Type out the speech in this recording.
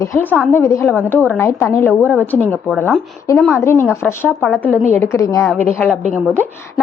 So அந்த விதைகளை வந்துட்டு ஒரு நைட் தண்ணியில் ஊற வச்சு நீங்கள் போடலாம். இந்த மாதிரி நீங்கள் ஃப்ரெஷ்ஷாக பழத்துலேருந்து எடுக்கிறீங்க விதைகள் அப்படிங்கும்போது.